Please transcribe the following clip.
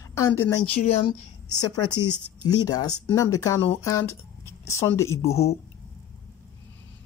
And the Nigerian separatist leaders Nnamdi Kanu and Sunday Igboho.